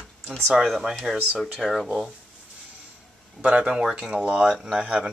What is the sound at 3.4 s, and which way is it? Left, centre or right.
Speech, right.